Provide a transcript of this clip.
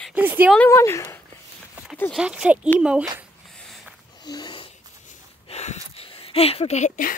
This is the only one. What does that say? Emo. I forget it.